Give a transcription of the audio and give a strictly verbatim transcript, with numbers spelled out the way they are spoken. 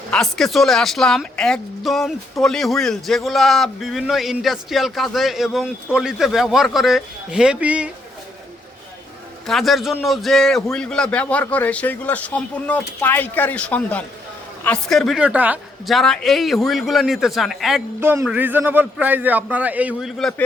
আজকে চলে আসলাম একদম টলি হুইল, যেগুলা বিভিন্ন ইন্ডাস্ট্রিয়াল কাজে এবং টলিতে ব্যবহার করে, হেভি কাজের জন্য যে হুইলগুলো ব্যবহার করে সেইগুলো সম্পূর্ণ পাইকারি সন্ধান। আজকের ভিডিওটা যারা এই হুইলগুলো নিতে চান, একদম রিজনেবল প্রাইসে আপনারা এই হুইলগুলো পেয়ে।